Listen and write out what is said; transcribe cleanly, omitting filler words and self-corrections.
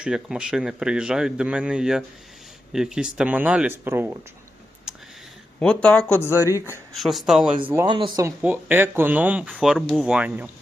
Як машини приїжджають до мене, я якийсь там аналіз проводжу. Отак от за рік, що сталося з Ланосом по економ-фарбуванню.